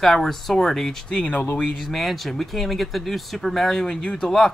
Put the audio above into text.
Skyward Sword HD, no Luigi's Mansion. We can't even get the new Super Mario and U Deluxe.